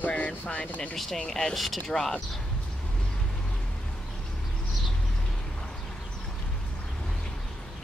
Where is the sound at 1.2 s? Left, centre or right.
Centre.